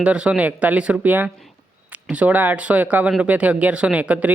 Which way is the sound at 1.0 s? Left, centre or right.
Right.